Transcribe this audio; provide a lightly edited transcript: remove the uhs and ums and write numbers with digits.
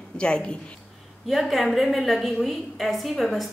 जाएगी। यह कैमरे में लगी हुई ऐसी व्यवस्था।